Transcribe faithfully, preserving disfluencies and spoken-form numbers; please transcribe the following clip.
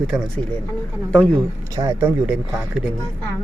คือถนนสี่เลน อันนี้ถนน ต้องอยู่ใช่ต้องอยู่เลนขวาคือเลนนี้ สาม